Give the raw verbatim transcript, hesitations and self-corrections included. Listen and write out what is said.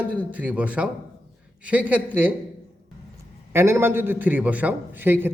যদি থ্রি বসাও, সেই ক্ষেত্রে এনের মান যদি থ্রি বসাও, সেই ক্ষেত্রে।